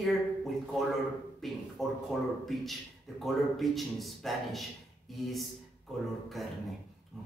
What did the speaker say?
Here with color pink or color peach. The color peach in Spanish is color carne.